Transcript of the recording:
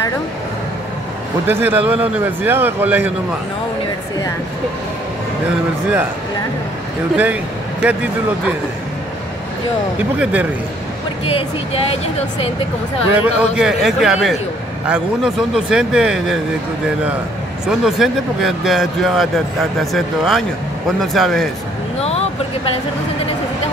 Claro. ¿Usted se graduó en la universidad o del colegio nomás? No, universidad. ¿De la universidad? Claro. ¿Y usted qué título tiene? Yo. ¿Y por qué te ríes? Porque si ya ella es docente, ¿cómo se va a graduar? Es que, a ver, algunos son docentes son docentes porque estudian hasta sexto año. ¿Vos no sabes eso? No, porque para ser docente necesitas